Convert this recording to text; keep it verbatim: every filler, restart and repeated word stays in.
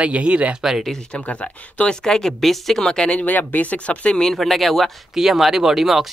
यही respiratory system करता है। तो इसका एक बेसिक मैकेनिज्म या बेसिक सबसे मेन फंडा क्या हुआ कि ये हमारी बॉडी में।